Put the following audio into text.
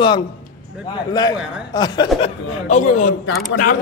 Lại ông ấy bảo tám.